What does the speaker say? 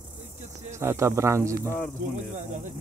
Sata branzi.